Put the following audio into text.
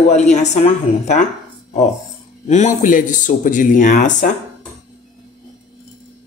A linhaça marrom, tá? Ó, uma colher de sopa de linhaça.